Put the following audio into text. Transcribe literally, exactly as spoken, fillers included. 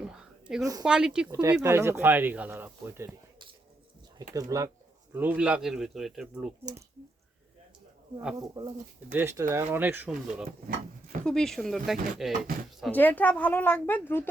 এগুলো কোয়ালিটি খুবই ভালো হবে। খয়েরি কালার আপু, এটারই একটা black, blue black এর ভিতরে, এটা ব্লু আপু। ড্রেসটা দেখেন অনেক সুন্দর আপু, খুবই সুন্দর দেখেন। এই যেটা ভালো লাগবে দ্রুত।